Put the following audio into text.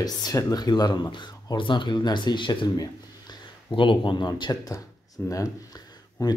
Sifatli xillaridan, arzon xilli narsa ishlatilmagan. Уголок kattasidan.